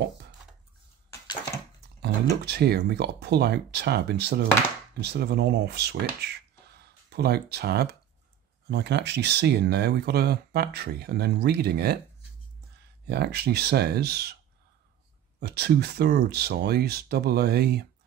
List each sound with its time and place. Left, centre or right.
2.4 s speech: right
13.0 s speech: right
15.4 s speech: right